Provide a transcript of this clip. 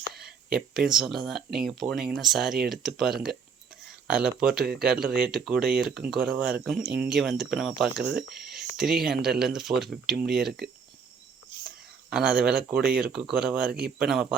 எப்பயும் சொல்லதான், நீங்கள் போனீங்கன்னா சாரி எடுத்து பாருங்கள். அதில் போட்டிருக்க கார்டில் ரேட்டு கூட இருக்கும், குறவாக இருக்கும். இங்கே வந்து இப்போ நம்ம பார்க்குறது 300லேருந்து 450 முடிய இருக்குது. ஆனால் அது விலை கூட இருக்கும், குறவாக இருக்குது. இப்போ நம்ம.